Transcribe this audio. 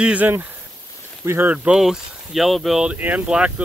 Season, we heard both yellow-billed and black-billed.